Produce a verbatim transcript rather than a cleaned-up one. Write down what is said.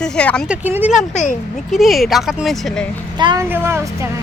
আমি তো কিনে দিলাম পেন। কি রে ডাকাত মেয়ে ছেলে। তাহলে দেবো দশ টাকা।